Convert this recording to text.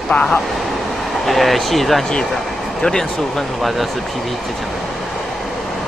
8号，也汐止站，汐止站，9点15分出发，这是 PP 之前的。